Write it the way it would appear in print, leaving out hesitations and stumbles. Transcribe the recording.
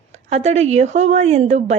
అతడు యెహోవా యందు.